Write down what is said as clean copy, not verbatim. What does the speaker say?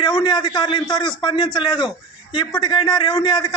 Revenue అధికారులు ఇంతవరకు స్పందించలేదు. ఇప్పటికైనా రెవెన్యూ అధికారులు.